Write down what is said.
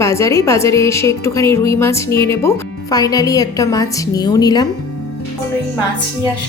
বাজারে এসে একটুখানি রুই মাছ নিয়ে নেব। ফাইনালি একটা মাছ নিয়েও নিলাম। ওই মাছ নিয়ে।